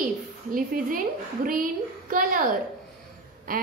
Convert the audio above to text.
Leaf is in green color.